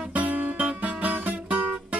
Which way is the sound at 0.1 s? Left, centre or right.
Right.